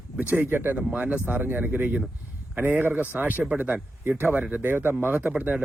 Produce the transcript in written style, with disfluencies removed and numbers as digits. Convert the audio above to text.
വിജയിക്കട്ടെ എന്ന് മനസ്സറിഞ്ഞ് അനുഗ്രഹിക്കുന്നു. അനേകർക്ക് സാക്ഷ്യപ്പെടുത്താൻ ഇടവരട്ടെ. ദൈവത്തെ മഹത്വപ്പെടുത്താൻ.